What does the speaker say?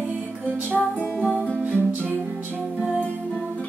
一个角落，静静为我。